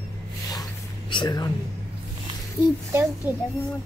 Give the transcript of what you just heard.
Mis need on? Ite ongi nagu.